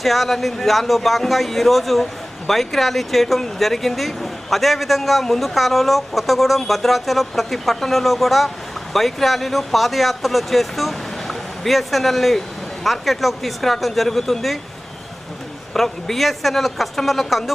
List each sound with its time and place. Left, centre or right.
0.0 s speech: centre
15.7 s speech: centre